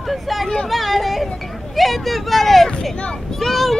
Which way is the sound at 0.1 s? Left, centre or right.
Centre.